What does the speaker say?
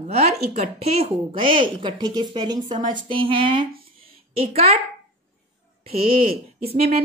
इकट्ठे हो गए। इकट्ठे के स्पेलिंग समझते हैं। इकट्ठे, इसमें मैंने